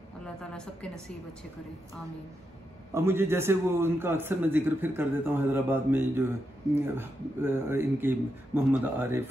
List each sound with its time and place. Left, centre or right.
0.4 s a woman's voice: centre
2.9 s a man's voice: centre